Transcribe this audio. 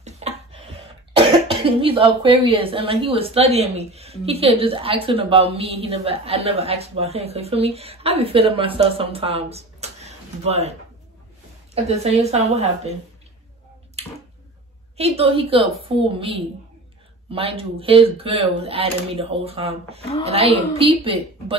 He's Aquarius, and like he was studying me. He kept just asking about me. I never asked about him. 'Cause for me, I be feeling myself sometimes. But at the same time, what happened? He thought he could fool me. Mind you, his girl was adding me the whole time. And I didn't peep it. But